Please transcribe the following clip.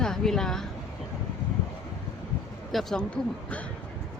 ค่ะเวลา เกือบ2 ทุ่ม